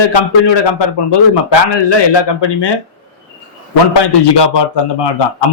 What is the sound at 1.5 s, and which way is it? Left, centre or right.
A man's voice, left.